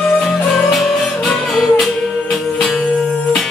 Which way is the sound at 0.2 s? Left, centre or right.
Centre.